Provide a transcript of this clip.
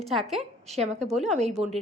থাকে সে আমাকে বলে, আমি এই বন্ডির।